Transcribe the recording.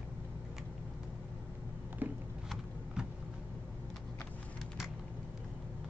(no speech)